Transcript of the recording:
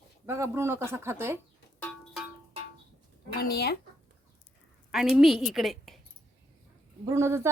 बघा ब्रुनो कसा खातोय, मनिया आणि मी इकडे. ब्रुनोचं.